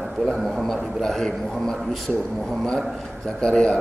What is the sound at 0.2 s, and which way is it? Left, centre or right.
A man's voice, centre.